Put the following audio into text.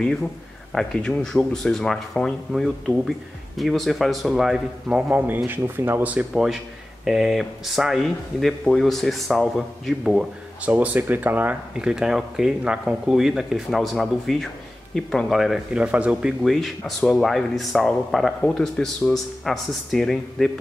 Vivo aqui de um jogo do seu smartphone no YouTube e você faz a sua live normalmente. No final você pode sair e depois você salva de boa. Só você clicar lá e clicar em OK, na concluir, naquele finalzinho lá do vídeo. E pronto, galera, ele vai fazer o upgrade, a sua live ele salva para outras pessoas assistirem depois.